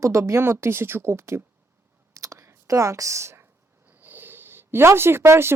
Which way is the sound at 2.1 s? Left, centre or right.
Right.